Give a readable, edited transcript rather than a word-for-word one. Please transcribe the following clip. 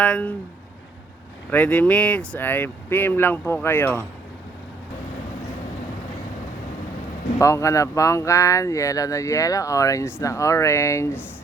Ready mix, ay PM lang po kayo. Pongkan na pongkan, yellow na yellow, orange na orange.